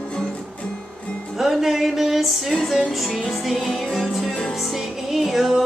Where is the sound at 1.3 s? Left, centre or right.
Centre.